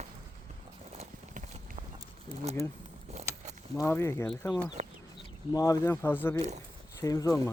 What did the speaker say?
Biz bugün maviye geldik ama maviden fazla bir şeyimiz olmadı.